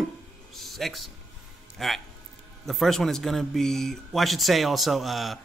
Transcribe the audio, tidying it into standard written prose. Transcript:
Sexy. All right. The first one is going to be, well, I should say also,